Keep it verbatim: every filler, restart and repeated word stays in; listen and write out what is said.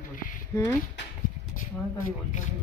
हम्म।